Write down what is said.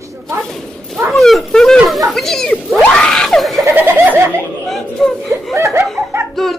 Dur.